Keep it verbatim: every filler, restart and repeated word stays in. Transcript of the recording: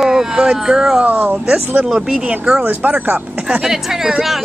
Good girl. This little obedient girl is Buttercup. I'm gonna turn her around.